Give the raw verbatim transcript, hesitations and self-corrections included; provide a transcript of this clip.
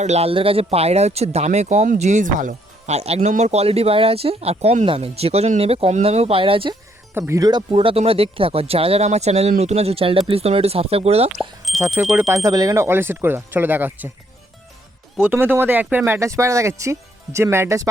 আর লালদের কাছে পায়রা হচ্ছে দামে কম, জিনিস ভালো, আর এক নম্বর কোয়ালিটি পায়রা আছে আর কম দামে, যে কজন নেবে কম দামেও পায়রা আছে। তা ভিডিওটা পুরোটা তোমরা দেখতে থাকো। আর যারা যারা আমার চ্যানেলে নতুন আছো, চ্যানেলটা প্লিজ তোমরা একটু সাবস্ক্রাইব করে দাও। সাবস্ক্রাইব করে পাশে বেল আইকনটা অলে সেট করে দাও। চলো দেখা হচ্ছে। প্রথমে তোমাদের এক পেয়ার ম্যাড্রাস পায়রা দেখাচ্ছি, যে ম্যাড্রাস।